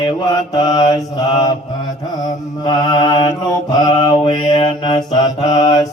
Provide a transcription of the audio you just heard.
devatā, sabbadhammānubhāvena sadā